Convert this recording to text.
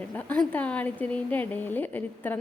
കേട്ടോ. താളിച്ചതിന്റെ ഇടയിൽ ഒരു ഇത്ര.